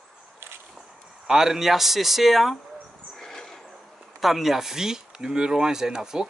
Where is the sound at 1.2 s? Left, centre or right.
Centre.